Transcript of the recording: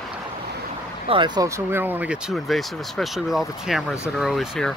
All right, folks, well, we don't want to get too invasive, especially with all the cameras that are always here.